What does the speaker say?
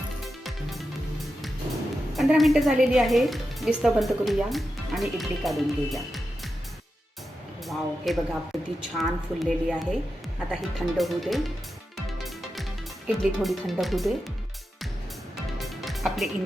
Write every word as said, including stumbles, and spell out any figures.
पंधरा मिनटं झालेली आहे. विस्तव बंद करूया आणि इडली काढून घेऊया. वाव, हे बघा किती छान फुललेली आहे. आता ही थंड होऊ दे. इडली थोडी थंड होऊ दे. आपले.